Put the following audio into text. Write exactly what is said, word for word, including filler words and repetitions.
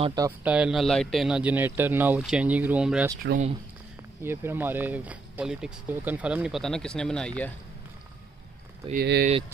ना tough tile, ना लाइटें, ना जनरेटर, ना वो changing room, rest room. ये फिर हमारे पॉलिटिक्स को कंफर्म नहीं पता ना किसने बनाई है। तो ये।